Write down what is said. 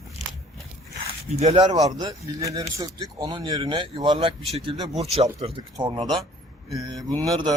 Bilyeler vardı. Bilyeleri söktük. Onun yerine yuvarlak bir şekilde burç yaptırdık tornada. Bunları da